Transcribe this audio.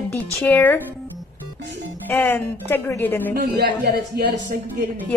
The chair and segregate and No, you had to segregate and